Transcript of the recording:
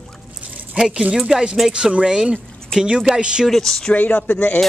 Hey, can you guys make some rain? Can you guys shoot it straight up in the air?